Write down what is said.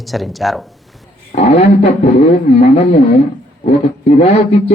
హెచ్చరించారు. అలాంటప్పుడు మనము ఒక కిరాయికి.